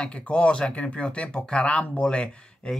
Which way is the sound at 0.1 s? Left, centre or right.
Left.